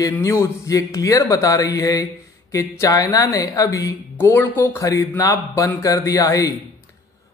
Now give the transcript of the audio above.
ये न्यूज़ ये क्लियर बता रही है कि चाइना ने अभी गोल्ड को खरीदना बंद कर दिया है।